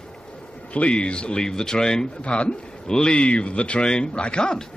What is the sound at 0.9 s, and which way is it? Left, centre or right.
A man's voice, left.